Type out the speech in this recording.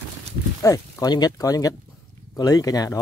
Ê, có nhúc nhích, có nhúc nhích. Có lý cả nhà đó.